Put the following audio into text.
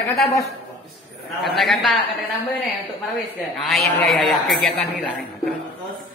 Kata bos. Kata-kata apa nih untuk Marawis ya? Ah iya, kegiatan ini lah.